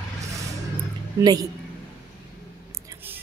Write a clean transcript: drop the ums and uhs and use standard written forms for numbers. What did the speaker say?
नहीं।